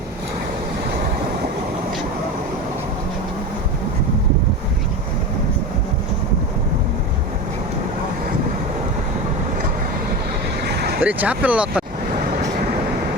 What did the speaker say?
ఒరే చేప పిల్లలు వస్తాయి.